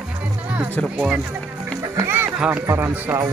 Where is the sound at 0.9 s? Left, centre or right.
Centre.